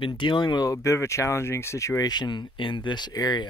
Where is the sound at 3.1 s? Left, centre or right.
Left.